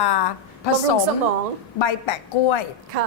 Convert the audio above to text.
ผสม บำรุงสมอง ใบแปะกล้วย ค่ะ